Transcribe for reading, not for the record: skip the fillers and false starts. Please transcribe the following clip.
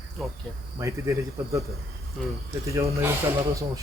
माहिती देण्याची पद्धत आहे. तर त्याच्यावर नवीन चालणारं.